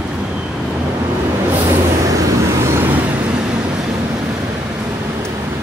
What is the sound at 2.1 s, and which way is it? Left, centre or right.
Vehicle, right.